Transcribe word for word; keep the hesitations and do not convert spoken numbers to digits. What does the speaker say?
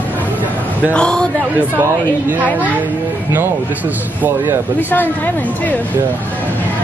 That, Oh, that we saw in Bali, yeah, Thailand? Yeah, yeah. No, this is, well, yeah, but We saw in Thailand too. Yeah.